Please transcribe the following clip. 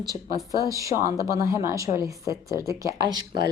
Çıkması şu anda bana hemen şöyle hissettirdi ki aşkla